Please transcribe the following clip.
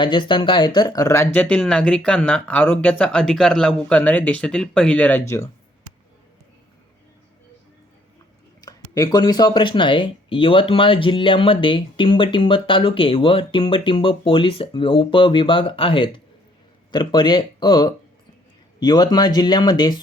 राजस्थान काय आहे तर राज्यातील नागरिकांना आरोग्याचा अधिकार लागू करणारे देशातील पहिले राज्य. 19वा प्रश्न आहे, यवतमाळ जिल्ह्यामध्ये टिंबटिंब तालुके व टिंबटिंब पोलीस उपविभाग आहेत. तर पर्याय अ, यवतमाळ जिल्ह्यामध्ये.